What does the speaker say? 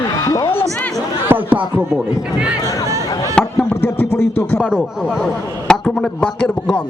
পাল্টা আক্রমণে 8 নম্বর জার্সি পরিহিত খেলোয়াড় আক্রমণে বাকেরগঞ্জ।